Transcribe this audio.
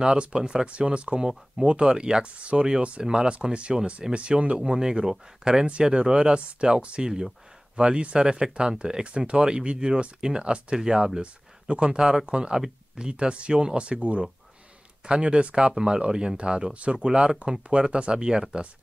Por infracciones como motor y accesorios en malas condiciones, emisión de humo negro, carencia de ruedas de auxilio, baliza reflectante, extintor y vidrios inastillables, no contar con habilitación o seguro, caño de escape mal orientado, circular con puertas abiertas.